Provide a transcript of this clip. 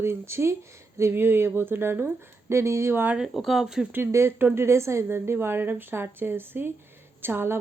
గురించి రివ్యూ ఇవ్వబోతున్నాను. నేను ఇది ఒక 15 డేస్ 20 డేస్ అయిందండి వాడడం స్టార్ట్ చేసి. చాలా.